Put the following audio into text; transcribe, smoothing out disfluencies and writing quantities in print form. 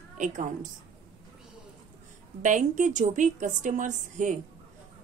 Accounts. Bank के जो भी कस्टमर्स हैं।